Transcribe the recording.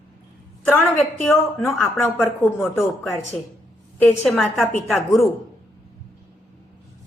ત્રણ વ્યક્તિઓનો આપણા ઉપર ખૂબ મોટો ઉપકાર છે. તે છે માતા, પિતા, ગુરુ.